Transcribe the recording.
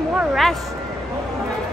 More rest.